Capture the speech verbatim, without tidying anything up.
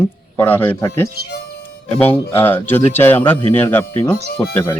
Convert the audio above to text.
করা হয়ে থাকে এবং যদি চাই আমরা ভিনিয়ার গ্রাফটিংও করতে পারি।